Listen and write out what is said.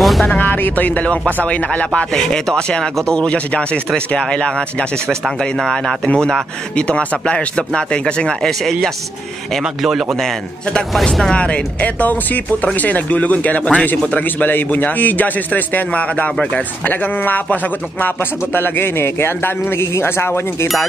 Punta na nga rito yung dalawang pasaway na kalapate. Ito kasi ang nagtuturo dyan si Johnson Stress, kaya kailangan si Johnson Stress tanggalin na nga natin muna dito nga sa Flyers Loop natin kasi nga si Elias eh maglolo ko na yan. Sa tagparis na nga rin, etong si Putragis ay naglulugon, kaya napansin si Putragis balahibo niya. Si Johnson Stress na yan mga kadabarkads, talagang mapasagot talaga yun eh. Kaya ang daming nagiging asawa niyan, kita.